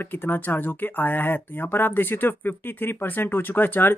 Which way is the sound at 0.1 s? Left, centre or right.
Left.